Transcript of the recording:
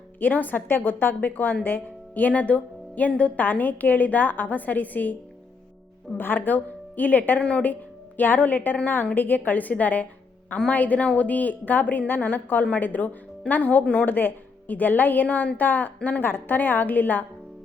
ಏನೋ ಸತ್ಯ ಗೊತ್ತಾಗಬೇಕು ಅಂದೆ. ಏನದು ಎಂದು ತಾನೇ ಕೇಳಿದ ಅವಸರಿಸಿ. ಭಾರ್ಗವ್, ಈ ಲೆಟರ್ ನೋಡಿ. ಯಾರೋ ಲೆಟರ್ನ ಅಂಗಡಿಗೆ ಕಳಿಸಿದ್ದಾರೆ. ಅಮ್ಮ ಇದನ್ನು ಓದಿ ಗಾಬರಿಯಿಂದ ನನಗೆ ಕಾಲ್ ಮಾಡಿದರು. ನಾನು ಹೋಗಿ ನೋಡಿದೆ. ಇದೆಲ್ಲ ಏನೋ ಅಂತ ನನಗೆ ಅರ್ಥನೇ ಆಗಲಿಲ್ಲ.